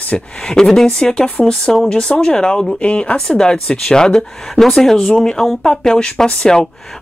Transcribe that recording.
Evidencia que a função de São Geraldo em A Cidade Sitiada não se resume a um papel espacial,